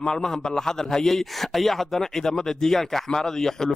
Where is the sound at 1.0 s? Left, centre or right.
Centre.